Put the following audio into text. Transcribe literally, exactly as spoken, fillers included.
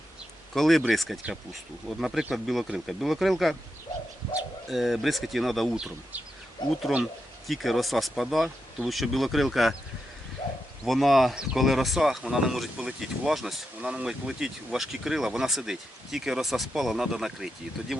Коли бризкать капусту? От, наприклад, білокрилка. Білокрилка, е, бризкати її треба утром. Утром тільки роса спада, тому що білокрилка, вона, коли роса, вона не може полетіти влажність, вона не може полетіти важкі крила, вона сидить. Тільки роса спала, треба накрити її. Тоді.